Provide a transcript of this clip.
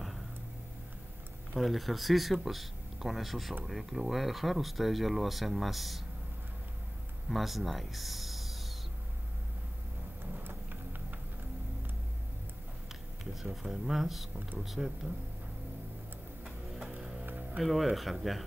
Para el ejercicio, pues con eso sobre. Yo que lo voy a dejar, ustedes ya lo hacen más nice. Que se fue de más, control Z. Ahí lo voy a dejar ya.